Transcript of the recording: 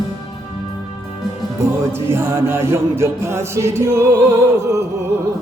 머지않아 영접하시려.